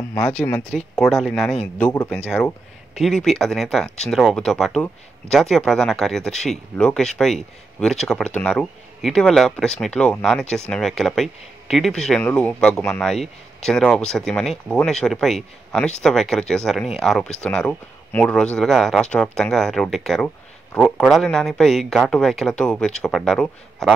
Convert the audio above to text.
మాజీ మంత్రి కొడాలి నాని దూకుడు పెంచారు. టీడీపీ అధినేత చంద్రబాబుతో పాటు జాతీయ ప్రధాన కార్యదర్శి లోకేష్పై విరుచుకుపడుతున్నారు. ఇటీవల ప్రెస్ మీట్లో నాని చేసిన వ్యాఖ్యలపై టీడీపీ శ్రేణులు భగ్గుమన్నాయి. చంద్రబాబు సతీమణి భువనేశ్వరిపై అనుచిత వ్యాఖ్యలు చేశారని ఆరోపిస్తున్నారు. 3 రోజులుగా రాష్ట్ర వ్యాప్తంగా రోడ్డెక్కారు. కొడాలి నానిపై ఘాటు వ్యాఖ్యలతో విరుచుకుపడ్డారు.